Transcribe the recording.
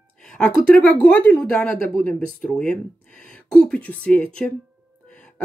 Ako treba godinu dana da budem bez struje, kupit ću svijeće.